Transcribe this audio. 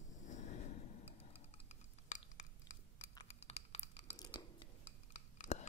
Con